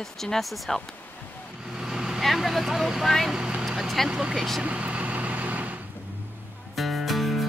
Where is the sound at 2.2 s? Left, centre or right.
Centre.